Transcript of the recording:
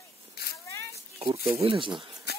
Курка вылезла.